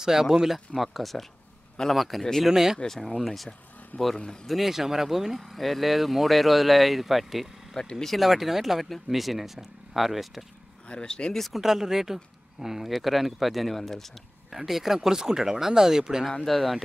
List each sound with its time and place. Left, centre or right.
0.0 s speech: centre
2.4 s speech: centre
2.9 s speech: centre
3.9 s speech: left
4.5 s speech: centre
7.7 s speech: centre
8.1 s speech: centre
10.9 s speech: left
11.3 s speech: centre
11.6 s speech: centre
14.7 s speech: centre
16.4 s speech: centre